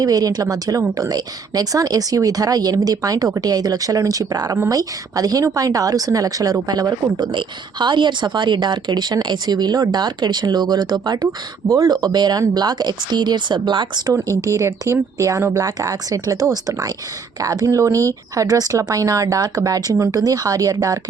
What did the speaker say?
వేరియంట్ల మధ్యలో ఉంటుంది. Nexon SUV ధర 8.15 లక్షల నుంచి ప్రారంభమై 15.60 లక్షల రూపాయల వరకు ఉంటుంది. Harrier safari dark edition ఎస్యూవీలో dark edition లోగోలతో పాటు bold Oberon black exteriors, black stone interior theme, piano black యాక్సెంట్లతో వస్తున్నాయి. క్యాబిన్లోని హెడ్రెస్ట్ల పైన డార్క్ బ్యాడ్జింగ్ ఉంటుంది. Harrier dark.